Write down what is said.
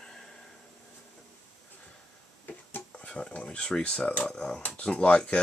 In fact, let me just reset that now. It doesn't like